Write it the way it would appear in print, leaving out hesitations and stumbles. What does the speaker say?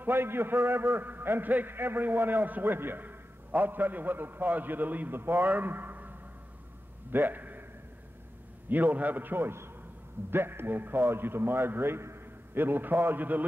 Plague you forever and take everyone else with you. I'll tell you what will cause you to leave the farm. Debt. You don't have a choice. Debt will cause you to migrate. It'll cause you to